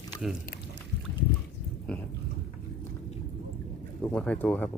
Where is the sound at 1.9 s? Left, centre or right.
Centre.